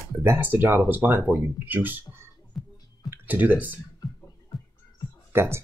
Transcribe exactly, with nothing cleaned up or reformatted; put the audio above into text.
That's the job I was applying for, you juice. To do this. That.